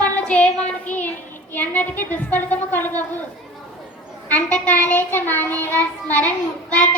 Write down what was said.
పనులు చేయవానికి ఎన్నటికీ దుష్ఫలితము కలుగవు. అంతకాలే చ మామేవ స్మరన్ ముక్త్వా.